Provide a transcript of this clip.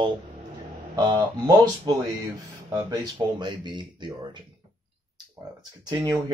Most believe baseball may be the origin. Well, let's continue.